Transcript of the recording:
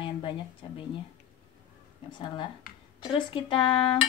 Lumayan banyak cabenya, nggak salah. Terus kita